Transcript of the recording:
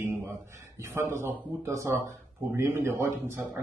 Gegenwart. Ich fand das auch gut, dass er Probleme in der heutigen Zeit